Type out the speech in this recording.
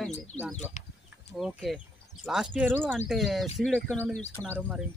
అయింది దాంట్లో. Okay, last year అంటే సీడ్ ఎక్కడ నుండి తీసుకున్నారు మరి?